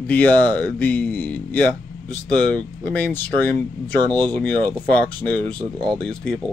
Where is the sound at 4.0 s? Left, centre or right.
Centre.